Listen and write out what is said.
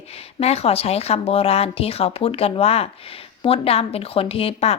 แม่ขอใช้คำโบราณที่เขาพูดกันว่า มดดำเป็นคนที่ปาก